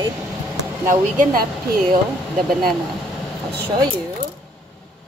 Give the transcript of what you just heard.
Now we're gonna peel the banana. I'll show you.